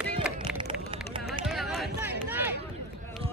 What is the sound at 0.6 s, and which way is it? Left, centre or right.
Vehicle, centre.